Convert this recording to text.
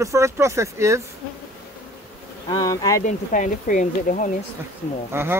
The first process is identifying the frames with the honey smoke.